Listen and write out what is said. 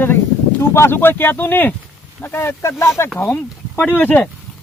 તું પાછું કોઈ કહેતું નહીં, નકર એક જ લાતે ઘઉં પડ્યું છે.